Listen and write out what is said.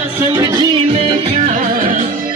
संग जीने का।